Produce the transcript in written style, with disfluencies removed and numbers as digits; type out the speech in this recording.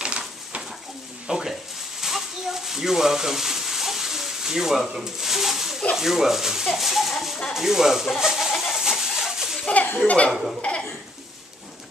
Okay. Thank you. You're welcome. You're welcome. You're welcome. You're welcome. You're welcome.